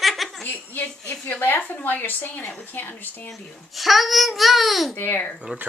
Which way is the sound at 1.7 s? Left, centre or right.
Left.